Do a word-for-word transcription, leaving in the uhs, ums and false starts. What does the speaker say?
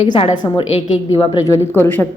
झाडासमोर एक एक दिवा प्रज्वलित करू शकता.